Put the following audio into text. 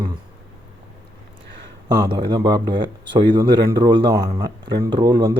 அதான் இதான் barbed wire. So இது வந்து 2 ரோல் தான் வாங்கினேன். 2 ரோல் வந்து.